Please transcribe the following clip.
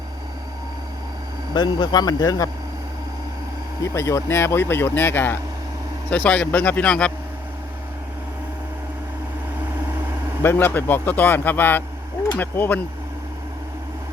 เบิ้งเพื่อความบันเทิงครับ มีประโยชน์แน่บ่มีประโยชน์แน่กะ ซอยๆกันเบิ้งครับพี่น้องครับ เบิ้งแล้วไปบอกต่อๆกันครับว่าโอ้แมคโครมัน